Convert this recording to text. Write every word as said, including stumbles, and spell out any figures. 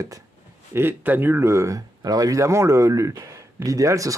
Et t'annules le... Alors évidemment, le, le, l'idéal, ce serait